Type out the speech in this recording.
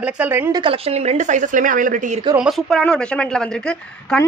XL ரெண்டு கலெக்ஷன்லையும் ரெண்டு சைசஸ்லையுமே availability இருக்கு. ரொம்ப சூப்பரான ஒரு மெஷர்மெண்ட்ல வந்திருக்கு.